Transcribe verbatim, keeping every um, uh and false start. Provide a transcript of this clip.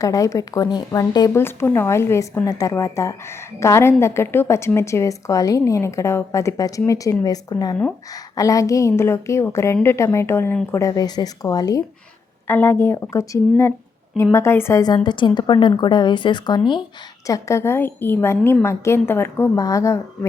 కడాయి పెట్టుకొని one table spoon oil వేసుకున్న తర్వాత కారం తగ్గట్టు పచ్చిమిర్చి వేసుకోవాలి. నేను ఇక్కడ పది పచ్చిమిర్చిని వేసుకున్నాను. అలాగే ఇందులోకి ఒక రెండు టమాటోలను కూడా వేసేసుకోవాలి. అలాగే ఒక చిన్న నిమ్మకాయ సైజ్ అంత చింతపండును కూడా వేసేసుకొని చక్కగా ఇవన్నీ మగ్గేంత వరకు బాగా.